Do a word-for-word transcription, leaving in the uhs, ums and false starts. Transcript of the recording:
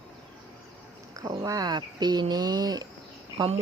เขาว่าปีนี้ มะม่วง